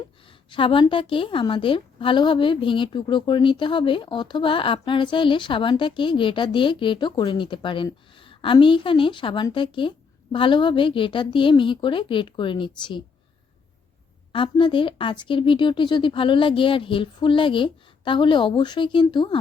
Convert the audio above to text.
সাবানটাকে আমাদের ভালোভাবে ভেঙে টুকরো করে নিতে হবে, অথবা আপনারা চাইলে সাবানটাকে গ্রেটার দিয়ে গ্রেটও করে নিতে পারেন। আমি এখানে সাবানটাকে ভালোভাবে গ্রেটার দিয়ে মিহি করে গ্রেট করে নিচ্ছি। আপনাদের আজকের ভিডিওটি যদি ভালো লাগে আর হেল্পফুল লাগে, তাহলে অবশ্যই কিন্তু।